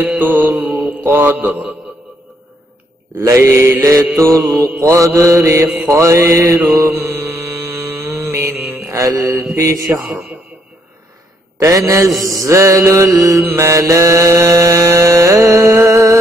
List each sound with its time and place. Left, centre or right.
0.0 s mantra: right
0.7 s mantra: centre
1.0 s mantra: right
3.2 s mantra: right
4.3 s mantra: right
4.7 s mantra: right
8.8 s mantra: right
9.9 s mantra: right
11.5 s a sound: right
12.1 s music: centre
12.4 s mantra: right